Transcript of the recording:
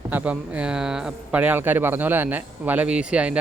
അപ്പം പഴയ ആൾക്കാർ പറഞ്ഞ പോലെ തന്നെ വല വീശി അതിന്റെ.